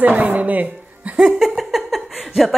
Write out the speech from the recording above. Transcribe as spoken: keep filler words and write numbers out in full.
Aí, Nenê? Já tá.